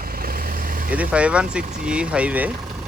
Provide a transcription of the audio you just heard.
ఇది 516E highway.